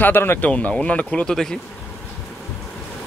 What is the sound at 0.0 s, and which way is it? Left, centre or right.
Speech, left.